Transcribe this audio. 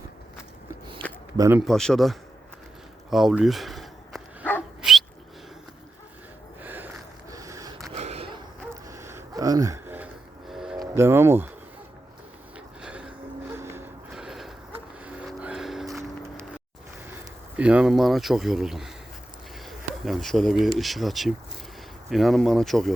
Benim paşa da havlıyor. Yani demem o. İnanın bana çok yoruldum. Yani şöyle bir ışık açayım. İnanın bana çok yoruldum.